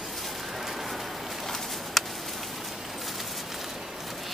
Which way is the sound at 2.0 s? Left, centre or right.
Centre.